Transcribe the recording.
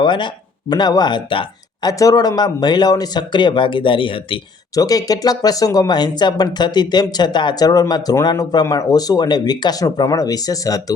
બનાવવા હતા. આ ચળવળમાં મહિલાઓની સક્રિય ભાગીદારી હતી. જોકે કેટલાક પ્રસંગોમાં હિંસા પણ થતી, તેમ છતાં આ ચળવળમાં ધૃણાનું પ્રમાણ ઓછું અને વિકાસનું પ્રમાણ વિશેષ હતું.